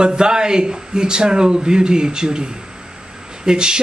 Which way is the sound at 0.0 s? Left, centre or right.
Right.